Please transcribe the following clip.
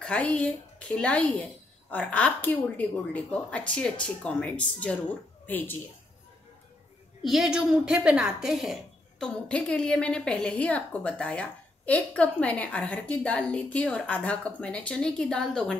खाइए, खिलाइए और आपकी उल्टी गुल्डी को अच्छी अच्छी कमेंट्स ज़रूर भेजिए। ये जो मुठे बनाते हैं तो मुठे के लिए मैंने पहले ही आपको बताया, 1 कप मैंने अरहर की दाल ली थी और आधा कप मैंने चने की दाल 2 घंटे।